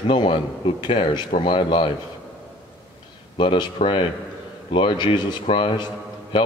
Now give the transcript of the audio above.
No one who cares for my life. Let us pray. Lord Jesus Christ, help